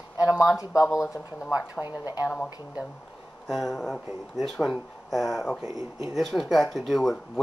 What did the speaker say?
And a Monty Bubbleism from the Mark Twain of the Animal Kingdom. Okay, this one. Okay, this one's got to do with